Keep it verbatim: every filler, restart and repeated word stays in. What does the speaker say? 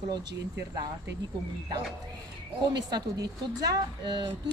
Ecologiche interrate di comunità. Come è stato detto già, eh, tutti